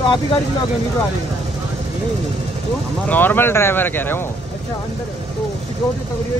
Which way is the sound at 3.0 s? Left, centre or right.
Centre.